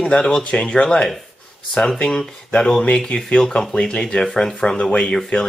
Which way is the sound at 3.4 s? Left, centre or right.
Centre.